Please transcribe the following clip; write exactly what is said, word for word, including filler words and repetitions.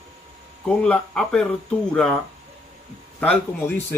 Con la apertura, tal como dice.